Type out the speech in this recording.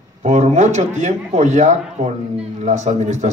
Por mucho tiempo ya con las administraciones.